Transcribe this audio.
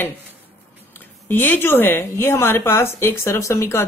ये जो है ये हमारे पास एक सर्वसमिका।